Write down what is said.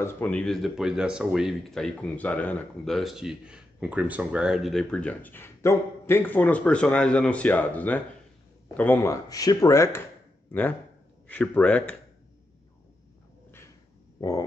Disponíveis depois dessa wave que tá aí com Zarana, com Dusty, com Crimson Guard e daí por diante. Então, quem que foram os personagens anunciados, né? Então vamos lá. Shipwreck, né? Shipwreck.